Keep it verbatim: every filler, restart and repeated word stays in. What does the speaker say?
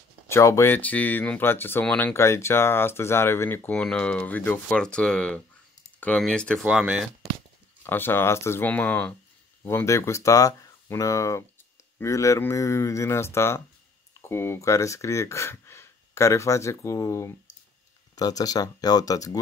Ceau băieții, nu-mi place să mănânc aici. Astăzi am revenit cu un uh, video forță că mi este foame. Așa, astăzi vom, uh, vom degusta un uh, Müller Mu din ăsta cu care scrie că, care face cu... Uitați așa, ia uitați.